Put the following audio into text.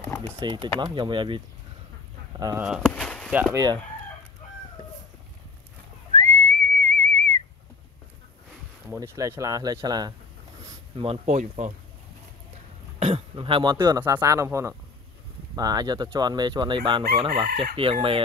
វាស៊ីតិចមកយកវាឲ្យវា អឺតាក់វាមួយនេះឆ្លែឆ្លាឆ្លែឆ្លាមន់ពូជបងប្អូនខ្ញុំហៅមន់ទឿនសាស្អាតបងប្អូនបាទអាចយកទៅជន់មេជន់អីបានបងប្អូនណាបាទចេះគៀងមេ។